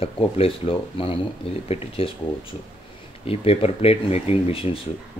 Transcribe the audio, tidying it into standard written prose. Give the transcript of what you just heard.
తక్కువ ప్లేస్లో మనము ఇది పెట్టి చేసుకోవచ్చు. ఈ paper plate making machines.